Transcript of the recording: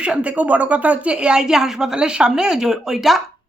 থেকেও বড় কথা হচ্ছে এআইজি হাসপাতালের সামনে ওইটা।